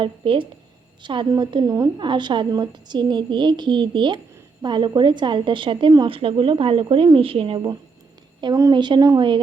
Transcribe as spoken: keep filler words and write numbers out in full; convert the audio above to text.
Paste, স্বাদ মতো নুন আর স্বাদ মতো চিনি দিয়ে, ঘি দিয়ে ভালো করে চালটার সাথে মশলাগুলো ভালো করে মিশিয়ে নেব এবং মেশানো হয়ে।